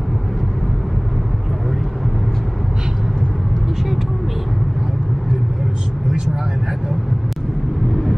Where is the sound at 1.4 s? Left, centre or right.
Centre.